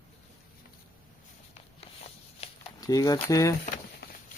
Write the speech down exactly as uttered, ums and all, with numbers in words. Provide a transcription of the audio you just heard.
ঠিক আছে।